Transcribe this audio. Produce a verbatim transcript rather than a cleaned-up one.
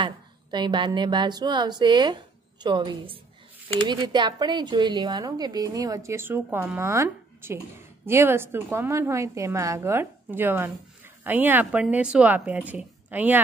તો અહીં બારને બાર શું આવશે? ચોવીસ. એવી રીતે આપણે જોઈ લેવાનું કે બેની વચ્ચે શું કોમન છે. જે વસ્તુ કોમન હોય તેમાં આગળ જવાનું. અહીંયા આપણને સો આપ્યા છે. અહીંયા.